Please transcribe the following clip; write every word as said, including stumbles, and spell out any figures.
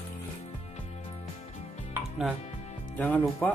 Nah, jangan lupa.